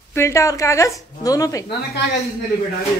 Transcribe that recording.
पिल्टा और कागज दोनों पे। ना ना, कागज इसने ले बेटा।